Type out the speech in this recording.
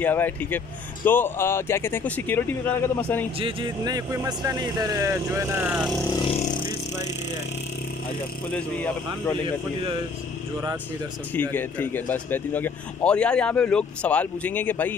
किया हुआ है, ठीक है। तो क्या कहते हैं, कोई सिक्योरिटी वगैरह का तो मसला नहीं? जी जी नहीं, कोई मसला नहीं। इधर जो है ना पुलिस भाई भी है। अच्छा, पुलिस भी यहाँ पे पेट्रोलिंग करती है जो रात को इधर सब। ठीक है ठीक है, बस बेहतरीन हो गया। और यार यहाँ पे लोग सवाल पूछेंगे कि भाई।